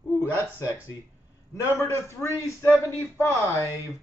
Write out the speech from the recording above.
Ooh, that's sexy. Number to 375,